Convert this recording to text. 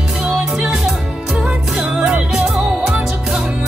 Do, do, do, do, do, do, won't you come?